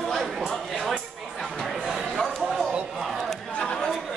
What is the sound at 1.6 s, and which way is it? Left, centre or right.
Chatter, centre.